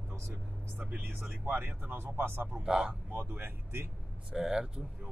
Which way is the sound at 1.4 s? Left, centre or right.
Right.